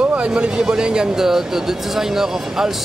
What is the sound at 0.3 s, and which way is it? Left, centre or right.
Speech, centre.